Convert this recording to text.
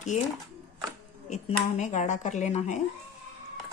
ये इतना हमें गाढ़ा कर लेना है।